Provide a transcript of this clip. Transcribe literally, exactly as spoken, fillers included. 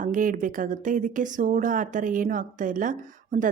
ಹಂಗೆ ಇಡಬೇಕಾಗುತ್ತೆ. ಇದಕ್ಕೆ ಸೋಡಾ ಆ ಥರ ಏನೂ ಆಗ್ತಾಯಿಲ್ಲ. ಒಂದು.